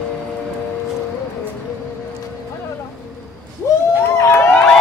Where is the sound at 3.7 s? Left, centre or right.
Left.